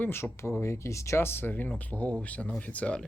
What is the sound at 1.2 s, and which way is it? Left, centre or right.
Speech, left.